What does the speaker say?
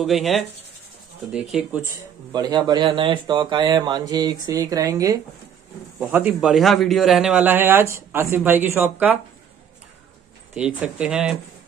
हो गई हैं। तो देखिए कुछ बढ़िया बढ़िया नए स्टॉक आए हैं, मांझे एक से एक रहेंगे। बहुत ही बढ़िया वीडियो रहने वाला है आज आसिफ भाई की शॉप का। देख सकते हैं।